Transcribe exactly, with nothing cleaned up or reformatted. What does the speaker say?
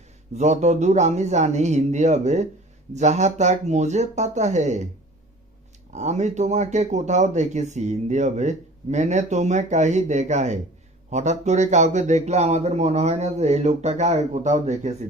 যতদূর আমি জানি হিন্দি হবে जहाँ तक मुझे पता है। আমি তোমাকে কোথাও দেখেছি হিন্দি হবে मैंने तुम्हें कहीं देखा है। হঠাৎ করে কাউকে দেখলে আমাদের মনে হয় না যে এই লোকটাকে আগে কোথাও দেখেছি।